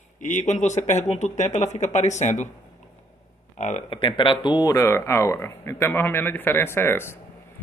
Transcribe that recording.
E quando você pergunta o tempo, ela fica aparecendo a temperatura, a hora. Então, mais ou menos a diferença é essa.